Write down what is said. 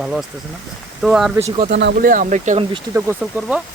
ভালো আসতেছে না। তো আর বেশি কথা না বলে আমরা একটু এখন বৃষ্টিতে গোসল করব।